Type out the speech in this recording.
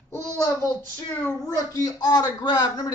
Level 2 rookie autograph number